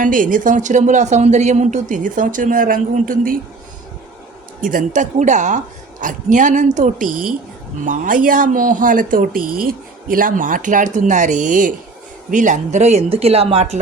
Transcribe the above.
అండి, ఎన్ని సంవత్సరములు ఆ సౌందర్యం ఉంటుంది, ఎన్ని సంవత్సరముల రంగు ఉంటుంది? ఇదంతా కూడా అజ్ఞానంతో మాయామోహాలతోటి ఇలా మాట్లాడుతున్నారే. వీళ్ళందరూ ఎందుకు ఇలా